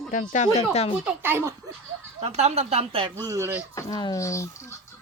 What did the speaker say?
ตำตำตำตำ กูตกใจหมด ตำตำตำตำแตกวือเลย เออ